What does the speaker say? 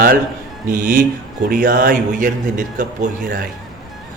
நீ கொடியாய் உயர்ந்து நிற்கப் போகிறாய்.